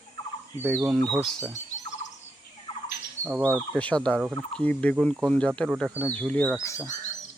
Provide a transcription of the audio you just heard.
বেগুন ধরছে। আবার পেশাদার, ওখানে কি বেগুন কোন জাতের ওটা এখানে ঝুলিয়ে রাখছে।